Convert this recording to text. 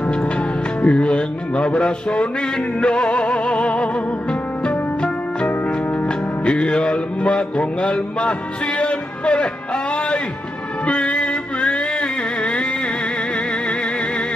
Y en abrazo nino y alma con alma siempre hay vivir.